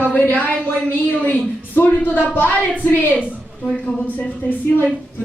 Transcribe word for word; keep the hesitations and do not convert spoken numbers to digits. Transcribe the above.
Ковыряй, мой милый, суй туда палец весь. Только вот с этой силой.